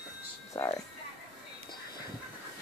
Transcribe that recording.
Sorry.